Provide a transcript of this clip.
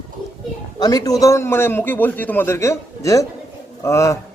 আমি একটু উদাহরণ মানে মুখে বলছি তোমাদেরকে যে।